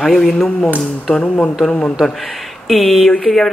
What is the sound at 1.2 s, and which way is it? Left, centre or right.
Speech, left.